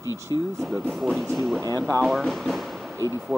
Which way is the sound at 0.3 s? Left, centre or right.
Left.